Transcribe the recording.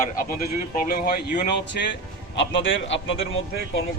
আর আপনাদের যদি প্রবলেম হয়, ইউএনও হচ্ছে আপনাদের মধ্যে কর্ম।